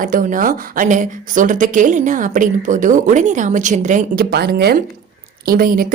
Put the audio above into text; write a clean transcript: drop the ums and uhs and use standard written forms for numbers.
பார்த்தோன்னா அண்ணன் சொல்றத கேளுண்ணா அப்படின்னு போது உடனே ராமச்சந்திரன் இங்க பாருங்க, இவன் எனக்கு